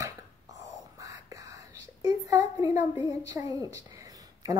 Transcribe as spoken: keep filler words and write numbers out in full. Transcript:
Like, oh my gosh, it's happening. I'm being changed. And